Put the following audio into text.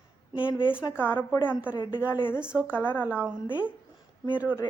నేను వేసిన కారపొడి అంత రెడ్గా లేదు, సో కలర్ అలా ఉంది. మీరు.